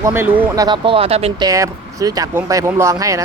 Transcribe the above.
ก็ไม่รู้นะครับ เพราะว่าถ้าเป็นแต่ซื้อจากผมไปผมลองให้นะ